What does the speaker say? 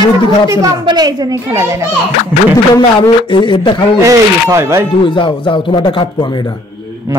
বুদ্ধি খারাপ ছিল কম বলে এই জন্যই খেলা যায় না তোমার। বুদ্ধি কম না, আমি এটা খাবো। এই 6 ভাই। দুই, যাও যাও, তোমারটা কাটবো আমি এটা।